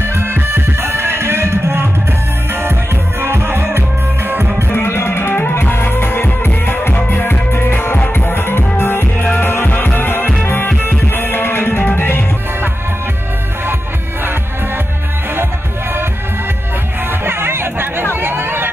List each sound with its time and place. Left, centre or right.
0.1 s music: right
4.6 s music: left
17.1 s music: right
18.1 s a sound: right